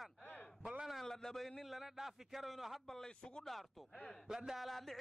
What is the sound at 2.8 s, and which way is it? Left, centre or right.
Speech, centre.